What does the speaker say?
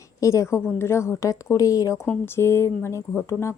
এই দেখো বন্ধুরা, হঠাৎ করে এরকম যে মানে ঘটনা।